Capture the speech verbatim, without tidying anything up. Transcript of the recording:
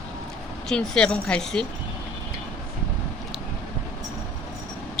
চিনছি এবং খাইছি।